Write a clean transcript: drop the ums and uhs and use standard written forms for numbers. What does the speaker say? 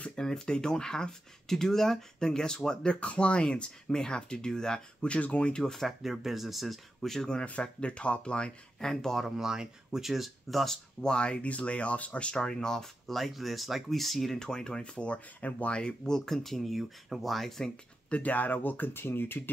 And if they don't have to do that, then guess what? Their clients may have to do that, which is going to affect their businesses, which is going to affect their top line and bottom line, which is thus why these layoffs are starting off like this, like we see it in 2024, and why it will continue, and why I think the data will continue to